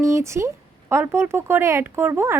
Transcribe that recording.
নিয়েছি, অল্প অল্প করে অ্যাড করব। আর